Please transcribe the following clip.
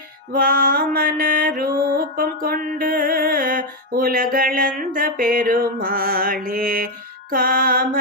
வாமன ரூபம் கொண்டு உலகளந்த பெருமாளே. காம.